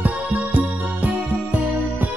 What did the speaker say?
(no speech)